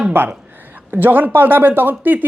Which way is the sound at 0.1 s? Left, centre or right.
Right.